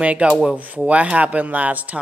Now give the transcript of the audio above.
Make up with what happened last time.